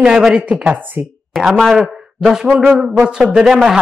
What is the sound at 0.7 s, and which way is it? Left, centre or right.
Speech, right.